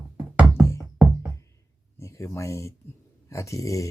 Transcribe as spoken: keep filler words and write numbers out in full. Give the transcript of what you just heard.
นี่ นี่คือไมค์ อาร์ ที เอ.